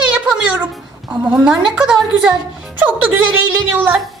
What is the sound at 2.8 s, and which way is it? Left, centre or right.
Speech, centre.